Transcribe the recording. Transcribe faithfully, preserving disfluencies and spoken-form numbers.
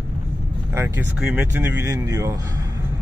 Herkes kıymetini bilin diyor.